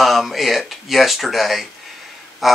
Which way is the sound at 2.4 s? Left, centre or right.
Centre.